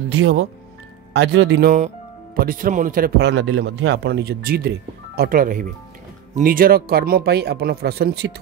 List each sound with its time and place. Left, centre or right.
0.1 s speech: right
1.1 s a man's voice: right